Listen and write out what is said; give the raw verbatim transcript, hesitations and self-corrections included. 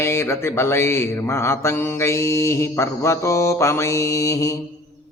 రతిబలైర్మాతంగైః పర్వతోపమైః.